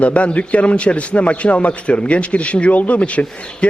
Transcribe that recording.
Ben dükkanımın içerisinde makine almak istiyorum. Genç girişimci olduğum için.